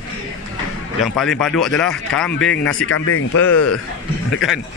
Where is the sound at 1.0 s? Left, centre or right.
Centre.